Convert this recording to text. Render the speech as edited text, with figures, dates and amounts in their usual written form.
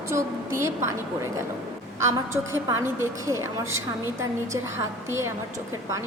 চোখ দিয়ে পানি পড়ে গেল। আমার চোখে পানি দেখে আমার স্বামী তার নিজের হাত দিয়ে আমার চোখের পানি।